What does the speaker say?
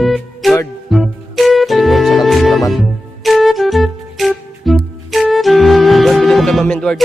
Guard. Galing mo sa kanto, salamat. Guard, bili mo kay Ma'am Edward.